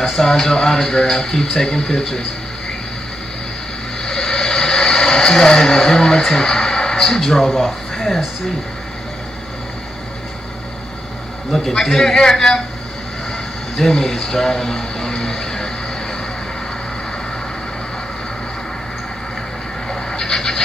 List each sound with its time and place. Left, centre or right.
0.0 s speech: centre
4.0 s a sound: centre
6.2 s speech: centre
11.8 s speech: centre
13.7 s speech: centre
19.9 s a sound: centre